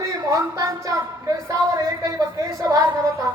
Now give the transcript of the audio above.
महंतांच्या केसावर एकही केशभार नव्हता.